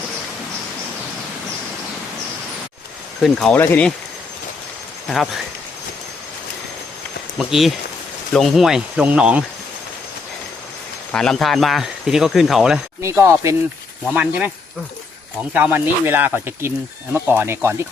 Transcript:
ขึ้นเขาแล้วทีนี้ นะครับ เมื่อกี้ ลงห้วยลงหนอง ผ่านลำธารมาทีนี้ก็ขึ้นเขาแล้ว นี่ก็เป็นหัวมันใช่ไหม ของชาวมันนี้เวลาเขาจะกินเมื่อก่อนเนี่ยก่อนที่